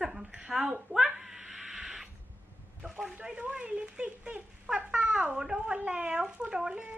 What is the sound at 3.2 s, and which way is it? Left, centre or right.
Speech, right.